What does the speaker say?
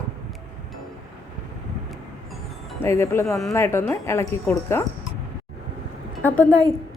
ഇതേപോലെ നന്നായിട്ടൊന്ന് ഇളക്കി കൊടുക്കുക. അപ്പം എന്താ.